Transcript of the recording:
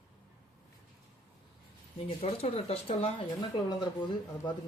நீங்கள் தொடச்சி விட்ற டஸ்ட்டெல்லாம் எண்ணெய்க்குள்ள விழுந்துற போது அதை பார்த்துக்கங்க.